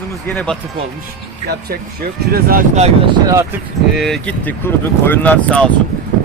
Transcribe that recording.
Yine batık olmuş. Yapacak bir şey yok. Kiraz ağacı da arkadaşlar artık gitti, kurudu. Koyunlar sağ olsun.